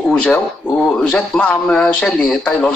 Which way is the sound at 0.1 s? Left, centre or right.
Centre.